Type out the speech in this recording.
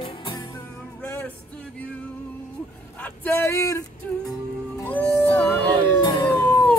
The rest of you, I tell you to do something.